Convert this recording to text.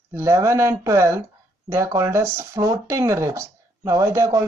11 and 12, they are called as floating ribs. Now why they are called